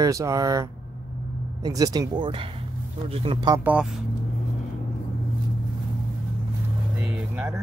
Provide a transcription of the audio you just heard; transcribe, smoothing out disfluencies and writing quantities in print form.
There's our existing board. So we're just going to pop off the igniter.